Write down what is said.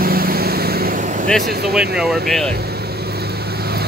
This is the windrower baler.